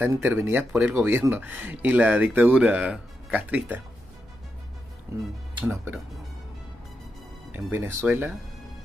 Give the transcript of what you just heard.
Están intervenidas por el gobierno y la dictadura castrista. No, pero en Venezuela.